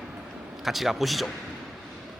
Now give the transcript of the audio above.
같이 가보시죠.